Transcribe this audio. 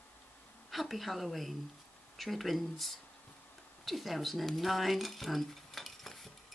Happy Halloween, Tradewinds 2009, and.